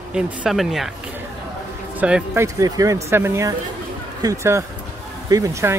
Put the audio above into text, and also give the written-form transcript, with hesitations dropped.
In Seminyak. So basically if you're in Seminyak, Kuta, even Chiang